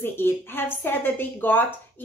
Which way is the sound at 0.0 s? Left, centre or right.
Left.